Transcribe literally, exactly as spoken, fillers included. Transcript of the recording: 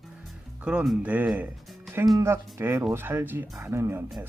그런데 생각대로 살지 않으면,